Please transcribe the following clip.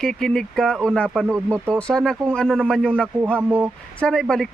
Nakikinig ka o napanood mo to, sana kung ano naman yung nakuha mo, sana ibalik.